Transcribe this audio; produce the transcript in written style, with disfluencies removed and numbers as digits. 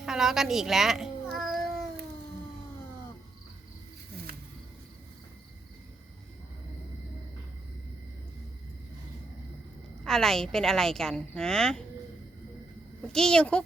ทะเลาะกันอีกแล้ว อะไรเป็นอะไรกันฮะ เมื่อกี้ยังคุก